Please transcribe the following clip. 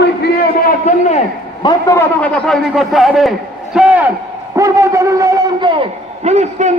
ফিরিয়ে দেওয়ার জন্য বাধ্যবাধকতা তৈরি করতে হবে। 4, পূর্ব জেরুজালেমকে ফিলিস্তিন।